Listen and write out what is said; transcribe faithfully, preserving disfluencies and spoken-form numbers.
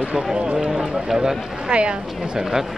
個行咧有得係啊。通常得。